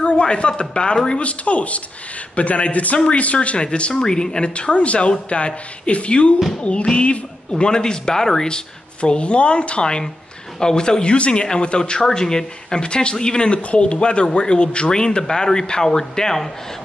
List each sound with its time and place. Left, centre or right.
0.0 s speech: left
1.2 s a man's voice: left
3.3 s speech: left
3.9 s speech: left
4.6 s a man's voice: left
7.5 s speech: left
8.5 s speech: left
11.1 s speech: left
12.8 s speech: left; by 16.4 s centre